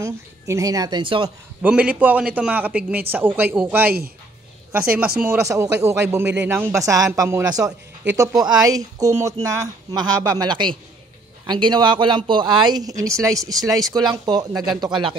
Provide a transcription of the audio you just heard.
Inahin natin. So, bumili po ako nito mga kapigmates sa ukay-ukay. Kasi mas mura sa ukay-ukay bumili ng basahan pa muna. So, ito po ay kumot na mahaba, malaki. Ang ginawa ko lang po ay in-slice ko lang po na ganito kalaki.